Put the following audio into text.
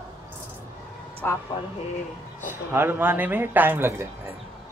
पापड़ है। शर्माने में टाइम लग जाता है।